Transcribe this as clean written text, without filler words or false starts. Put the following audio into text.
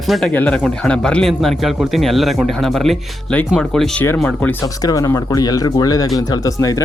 Definite ಆಗಿ ಎಲ್ಲರ ಅಕೌಂಟಿಗೆ ಹಣ ಬರಲಿ ಅಂತ ನಾನು ಕೇಳ್ಕೊಳ್ತೀನಿ. ಎಲ್ಲರ ಅಕೌಂಟಿಗೆ ಹಣ ಬರಲಿ. ಲೈಕ್ ಮಾಡ್ಕೊಳ್ಳಿ, ಶೇರ್ ಮಾಡ್ಕೊಳ್ಳಿ, ಸಬ್ಸ್ಕ್ರೈಬನ್ನು ಮಾಡ್ಕೊಳ್ಳಿ. ಎಲ್ರಿಗೂ ಒಳ್ಳೇದಾಗಲಿ ಅಂತ ಹೇಳ್ತಾ ಸ್ನೇಹಿತರೆ.